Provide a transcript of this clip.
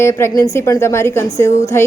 Pregnancy પણ તમારી conceive થઈ.